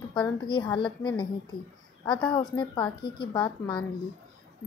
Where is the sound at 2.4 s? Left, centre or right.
Centre.